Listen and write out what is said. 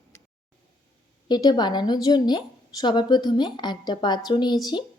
এটা বানানোর জন্যে সবার প্রথমে একটা পাত্র নিয়েছি।